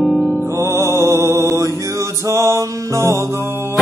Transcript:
No, you don't know the